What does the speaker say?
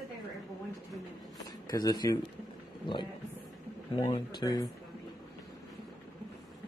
They were every 1 to 2 minutes. Because if you, like, 1, 2.